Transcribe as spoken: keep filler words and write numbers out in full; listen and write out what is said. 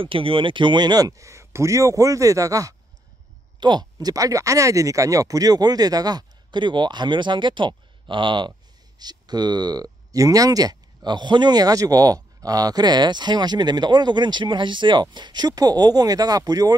경우에는, 경우에는 브리오 골드에다가 또 이제 빨리 안 해야 되니까요. 브리오 골드에다가 그리고 아미노산 계통, 어, 그 영양제 어, 혼용해 가지고 아, 그래 사용하시면 됩니다. 오늘도 그런 질문 하셨어요. 슈퍼 오십에다가 브리오.